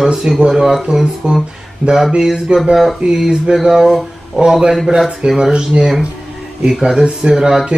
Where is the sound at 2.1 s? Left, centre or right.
Centre.